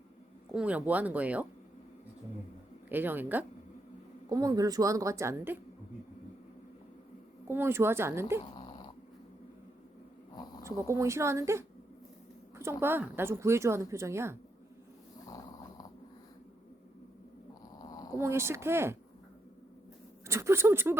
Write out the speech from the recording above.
꼬몽이랑 뭐 하는 거예요? 애정행각. 애정행각? 꼬몽이 별로 좋아하는 것 같지 않은데? 부비부비. 꼬몽이 좋아하지 않는데? 저봐, 꼬몽이 싫어하는데? 표정 봐. 나 좀 구해줘 하는 표정이야. 꼬몽이 싫대. 저 표정 좀 봐.